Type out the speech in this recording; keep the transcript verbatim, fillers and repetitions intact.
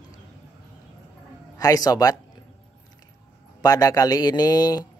Hai sobat, pada kali ini.